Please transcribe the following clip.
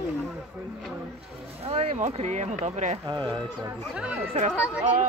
Ale je mokrý, je mu dobre. Aj, chladí sa. Teraz.